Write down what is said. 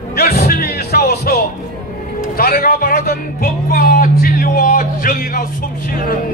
열심히 싸워서 자네가 말하던 법과 진리와 정의가 숨쉬는.